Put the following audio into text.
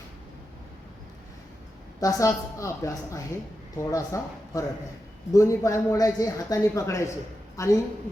तसाच अभ्यास आहे, थोडासा फरक आहे. दोन्ही पाय मोडायचे, हाताने पकडायचे आणि.